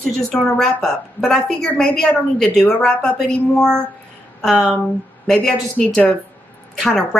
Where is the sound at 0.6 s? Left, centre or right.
Centre.